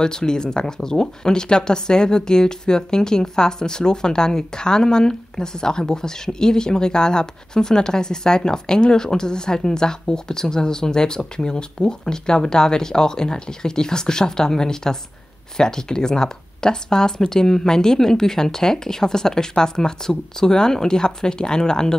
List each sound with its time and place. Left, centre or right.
0.0 s speech: left